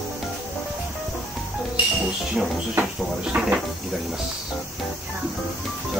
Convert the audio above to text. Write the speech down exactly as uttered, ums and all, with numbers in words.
お寿司のお寿司ちょっと私手でいただきます。じゃ